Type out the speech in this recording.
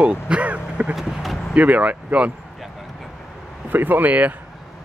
You'll be alright. Go on. Yeah, put your foot on the ear.